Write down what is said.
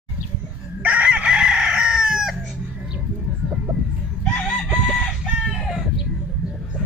(no speech)